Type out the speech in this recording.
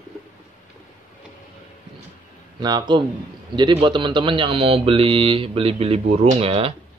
Nah, aku jadi buat teman-teman yang mau beli burung ya.